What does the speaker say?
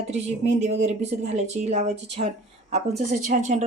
रात्रीची मेहंदी वगैरे भिजत घालायची, लावायची छान. आपण जसं छान छान.